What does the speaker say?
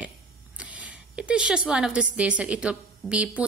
It is just one of these days that it will be put.